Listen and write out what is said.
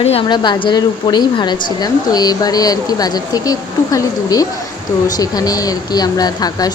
আমরা বাজারের উপরেই ভাড়া ছিলাম, তো এবারে আর কি বাজার থেকে একটু খালি দূরে, তো সেখানেই আর কি আমরা থাকার।